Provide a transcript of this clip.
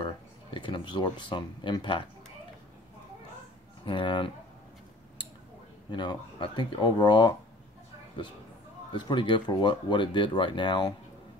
It can absorb some impact. And you know, I think overall it's pretty good for what it did right now.